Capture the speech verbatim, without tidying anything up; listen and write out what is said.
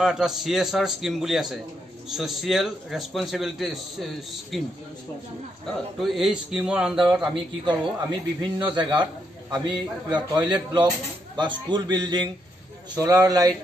এটা C S R scheme বুলি আছে, social responsibility scheme. তো এই স্কীমৰ আণ্ডাৰত আমি কি কৰোঁ, আমি বিভিন্ন জেগাত আমি কিবা টয়লেট ব্লক বা school building, solar light.